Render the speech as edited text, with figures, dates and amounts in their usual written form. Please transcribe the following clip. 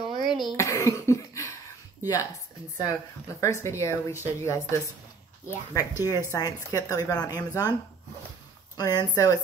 Morning. Yes, and so in the first video, we showed you guys this bacteria science kit that we bought on Amazon. And so it's